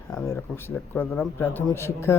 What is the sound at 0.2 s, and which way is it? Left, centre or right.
Speech, centre.